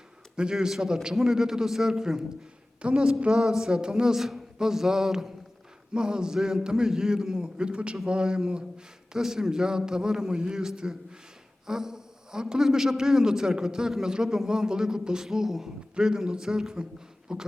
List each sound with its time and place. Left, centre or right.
0.3 s a man's voice: centre